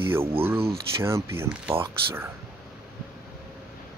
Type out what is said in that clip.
A world champion boxer.